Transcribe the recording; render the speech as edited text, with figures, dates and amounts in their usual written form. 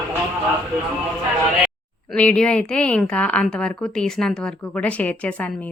Video అయితే ఇంకా అంతవరకు తీసినంత వరకు కూడా షేర్ చేశాను.